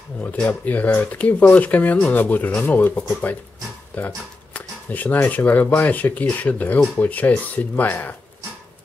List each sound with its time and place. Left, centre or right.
0.2 s speech: left